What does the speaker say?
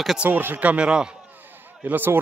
كتصورش الكاميرا، الا صور.